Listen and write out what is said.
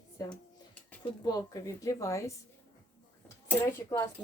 Ця футболка від Levi's. Ці речі класно.